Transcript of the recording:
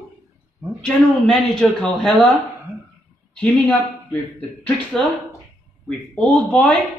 General Manager Kalhela, teaming up with the Trickster, with Old Boy.